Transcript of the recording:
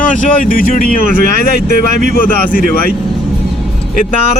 সই 200 টিয়া সই, আমি যাইতে ভাই বিপদ আছি রে ভাই। এ তার।